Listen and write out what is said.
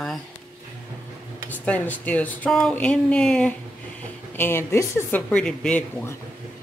Stainless steel straw in there. And this is a pretty big one.